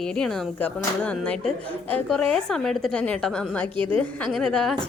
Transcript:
പേടിയാണ് നമുക്ക്. അപ്പോൾ നമ്മൾ നന്നായിട്ട് കുറേ സമയം എടുത്തിട്ട് തന്നെ കേട്ടോ നന്നാക്കിയത്. അങ്ങനെ ഇതാ.